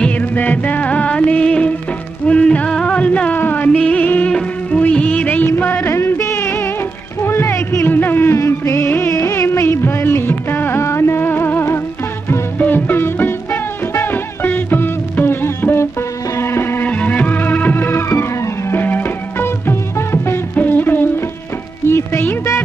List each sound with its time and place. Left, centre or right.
0.0 s music of bollywood: left
2.2 s music: centre
3.7 s music of bollywood: centre
5.6 s music: left
5.9 s music: left
8.4 s music: left
9.1 s music of bollywood: left
12.5 s music: left
16.8 s music: left
20.5 s music: left